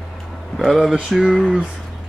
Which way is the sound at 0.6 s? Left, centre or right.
Centre.